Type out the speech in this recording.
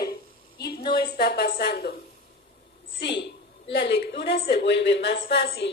It no está pasando. Sí, la lectura se vuelve más fácil.